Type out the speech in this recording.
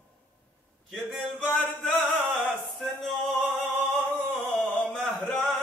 که دل بر دست نامحرم.